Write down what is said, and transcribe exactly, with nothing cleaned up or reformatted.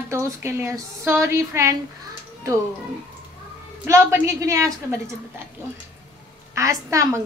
तो उसके लिए सॉरी फ्रेंड। तो ब्लॉग बन गया क्यों नहीं आज का मैं रीजन बताती हूँ। आज था।